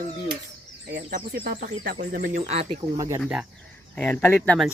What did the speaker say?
Views. Ayan, tapos ipapakita ko naman yung ate kong maganda. Ayan, palit naman.